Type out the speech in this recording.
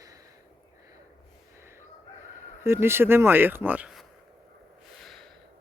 Вірніше, немає хмар.